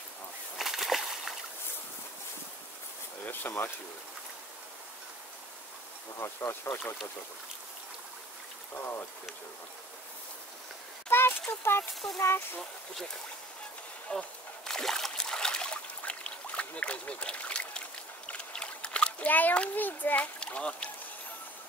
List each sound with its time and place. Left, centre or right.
0.6 s a sound: centre
3.3 s speech: left
6.1 s speech: left
11.1 s a sound: left
11.9 s speech: centre
14.1 s a child's voice: centre
14.7 s trickle: centre
18.4 s a sound: centre
19.2 s a child's voice: left
20.3 s speech: centre